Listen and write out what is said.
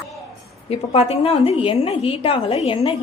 இப்போ பார்த்தீங்கன்னா வந்து எண்ணெய் ஹீட் ஆகலை. எண்ணெய்.